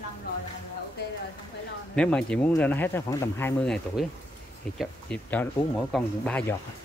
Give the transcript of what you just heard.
Rồi là ok rồi, không phải lo nữa. Nếu mà chị muốn ra nó hết khoảng tầm 20 ngày tuổi thì chị cho uống mỗi con 3 giọt.